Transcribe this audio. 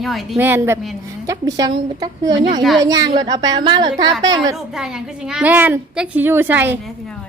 ย่อยดิ แม่นแบบ แม่นนะ จักบิชังจักเหือย่อยเหือย่างรถเอาไปเอามารถทาแป้งรถ รูปถ่ายหยังคือสิงาม แม่นจักสิอยู่ใส่ แม่พี่น้อง